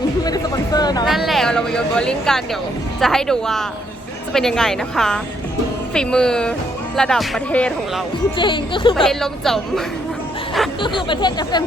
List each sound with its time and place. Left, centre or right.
0.3 s a sound: centre
1.0 s speech: centre
8.4 s speech: centre
9.0 s speech: centre
10.8 s speech: centre